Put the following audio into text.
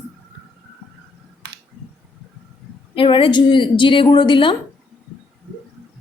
এবারে জিরে গুঁড়ো দিলাম।